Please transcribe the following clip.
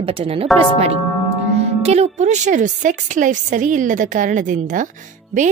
Button ಅನ್ನು press ಮಾಡಿ. ಕೆಲವು ಪುರುಷರು ಸೆಕ್ಸ್ ಲೈಫ್ ಸರಿ ಇಲ್ಲದ ಕಾರಣದಿಂದ.